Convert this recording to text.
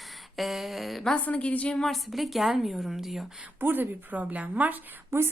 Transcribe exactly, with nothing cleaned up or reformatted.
Ee, ben sana geleceğim varsa bile gelmiyorum diyor. Burada bir problem var. Bu